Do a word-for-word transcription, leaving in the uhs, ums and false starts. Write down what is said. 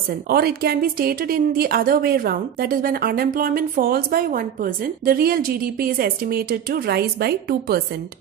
Or it can be stated in the other way round, that is, when unemployment falls by one percent, the real G D P is estimated to rise by two percent.